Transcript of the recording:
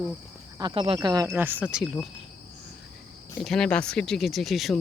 আঁকা বাঁকা রাস্তা ছিল। এখানে বাস্কেট রেখেছে কি সুন্দর।